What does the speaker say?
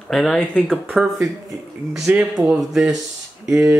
And I think a perfect example of this is